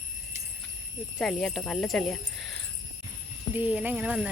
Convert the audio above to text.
ചളിയാട്ടോ, നല്ല ചളിയാ. ദീന ഇങ്ങനെ വന്ന.